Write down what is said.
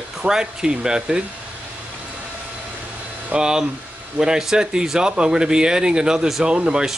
Kratky method. When I set these up, I'm going to be adding another zone to my